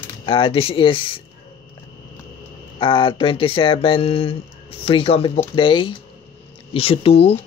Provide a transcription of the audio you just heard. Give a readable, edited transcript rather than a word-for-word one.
This is 27 Free Comic Book Day, issue 2.